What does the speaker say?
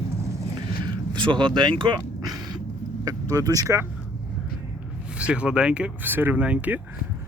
Все гладенько, як плиточка. Все гладеньке, все рівненьке.